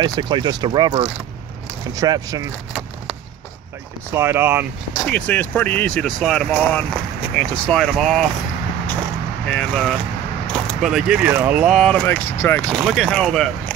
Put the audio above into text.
Basically just a rubber contraption that you can slide on. You can see it's pretty easy to slide them on and to slide them off, and but they give you a lot of extra traction. Look at how that